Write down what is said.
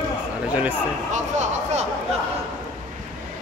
Arxa, arxa.